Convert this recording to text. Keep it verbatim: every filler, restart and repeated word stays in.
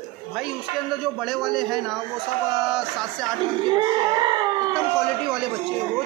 भाई उसके अंदर जो बड़े वाले हैं ना, वो सब सात से आठ मंथ के बच्चे हैं, एकदम क्वालिटी वाले बच्चे हैं वो।